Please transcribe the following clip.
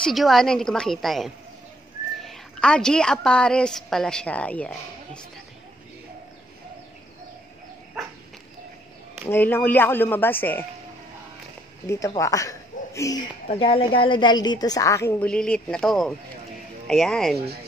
Si Joanna, hindi ko makita eh. Ah, J. Apares pala siya. Ayan. Ngayon lang uli ako lumabas eh. Dito po. Pagala-gala dahil dito sa aking bulilit na to. Ayan.